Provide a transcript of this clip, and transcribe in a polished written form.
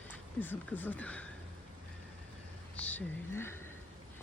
Bizim kızın. Şöyle.